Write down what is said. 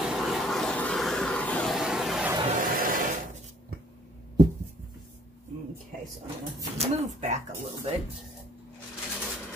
Okay, so I'm going to move back a little bit.